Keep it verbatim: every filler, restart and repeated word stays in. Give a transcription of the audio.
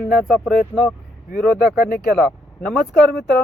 आणण्याचा प्रयत्न विरोधकांनी केला. नमस्कार मित्रांनो.